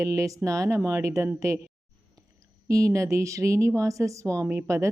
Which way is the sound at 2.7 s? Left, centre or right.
Right.